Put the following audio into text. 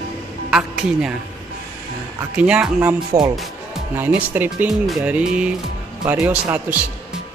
Akinya. Nah, akinya 6 volt. Nah, ini stripping dari Vario 100.